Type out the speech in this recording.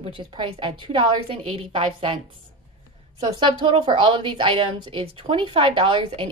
Which is priced at $2.85. So subtotal for all of these items is $25.85.